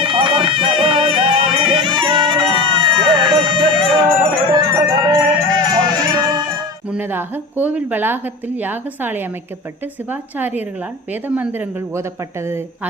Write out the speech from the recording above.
முன்னதாக கோவில் வளாகத்தில் யாகசாலை அமைக்கப்பட்டு சிவாச்சாரியர்களால் வேத மந்திரங்கள் ஓதப்பட்டது.